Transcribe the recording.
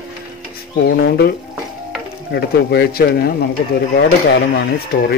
Spoon കൊണ്ട് എടുത്ത് ഉപയോഗിച്ച് കഴിഞ്ഞാൽ നമുക്കിത് ഒരുപാട് കാലമാണ് സ്റ്റോർ.